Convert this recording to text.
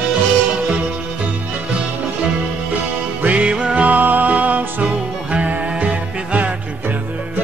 We were all so happy there together.